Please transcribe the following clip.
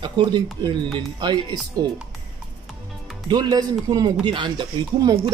According لل ISO. دول لازم يكونوا موجودين عندك، ويكون موجود.